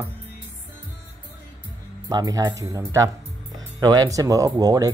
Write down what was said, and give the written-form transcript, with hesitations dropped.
32 triệu 500. Rồi em sẽ mở ốp gỗ để.